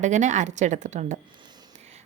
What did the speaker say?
കടുകനെ അരച്ചെടുത്തിട്ടുണ്ട്.